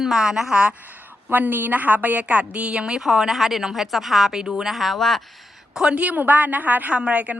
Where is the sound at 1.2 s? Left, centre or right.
Right; by 5.2 s centre.